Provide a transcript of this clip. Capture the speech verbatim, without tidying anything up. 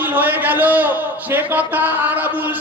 হয়ে গেল, সে কথা আরাবুল।